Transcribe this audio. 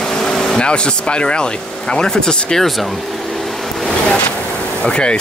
Now it's just Spider Alley. I wonder if it's a scare zone. Yeah. Okay,